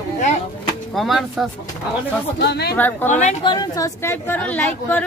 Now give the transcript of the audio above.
Comment, subscribe କରୁନ୍। Comment କରୁନ୍, subscribe କରୁନ୍, ଲାଇକ୍ କରୁନ୍।